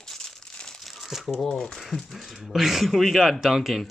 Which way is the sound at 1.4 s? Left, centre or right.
Centre.